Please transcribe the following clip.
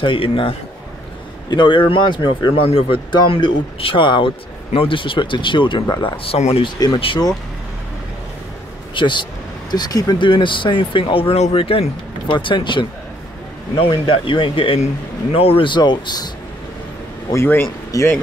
Now. You know, it reminds me of a dumb little child. No disrespect to children, but like someone who's immature. Just keeping doing the same thing over and over again for attention, knowing that you ain't getting no results, or you ain't.